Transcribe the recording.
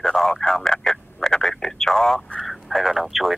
ទៅដល់ខាងមគ្គុទ្ទេសក៍ទេសចរ ហើយក៏នឹងជួយ។